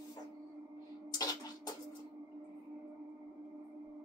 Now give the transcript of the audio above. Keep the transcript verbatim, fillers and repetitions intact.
(no speech)